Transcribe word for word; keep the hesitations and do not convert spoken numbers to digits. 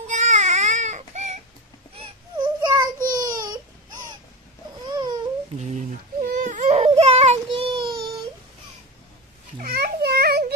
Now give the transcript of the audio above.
Sakit. Iya, iya. Sakit. Sakit.